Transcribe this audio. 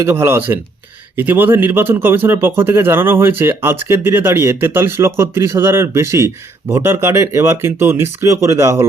ভালো আছেন। ইতিমধ্যে নির্বাচন কমিশনের পক্ষ থেকে জানানো হয়েছে, আজকের দিনে দাঁড়িয়ে 43,30,000-এর বেশি ভোটার কার্ডের এবার কিন্তু নিষ্ক্রিয় করে দেওয়া হলো।